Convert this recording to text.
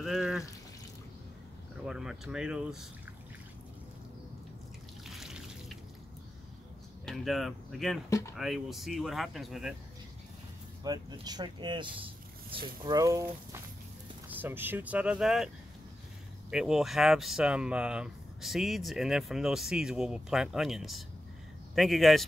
There, gotta water my tomatoes. And again, I will see what happens with it. But the trick is to grow some shoots out of that. It will have some seeds, and then from those seeds we will plant onions. Thank you guys.